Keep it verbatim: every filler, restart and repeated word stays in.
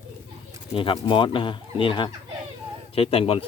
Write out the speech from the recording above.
นี่ครับมอสนะฮะนี่นะฮะ ใช้แต่งบอน